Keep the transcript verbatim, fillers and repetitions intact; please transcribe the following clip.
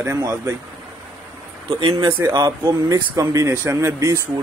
हैं मुआज भाई, तो इनमें से आपको मिक्स कॉम्बिनेशन में बीस सूट।